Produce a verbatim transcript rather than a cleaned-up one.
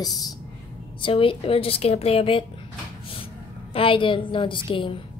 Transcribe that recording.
So we, we're just gonna play a bit. I didn't know this game.